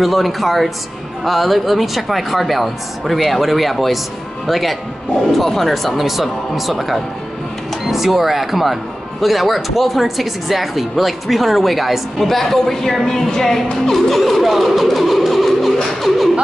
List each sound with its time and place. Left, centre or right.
0.0 s speech: centre
13.8 s music: centre